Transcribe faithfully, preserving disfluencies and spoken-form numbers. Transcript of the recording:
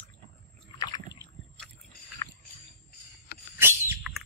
(no speech)